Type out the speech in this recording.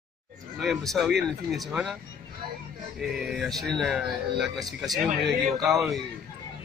No había empezado bien el fin de semana. Ayer en la clasificación me había equivocado y